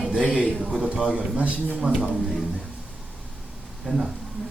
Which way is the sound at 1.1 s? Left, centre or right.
Right.